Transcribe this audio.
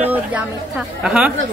De amistad. Ajá.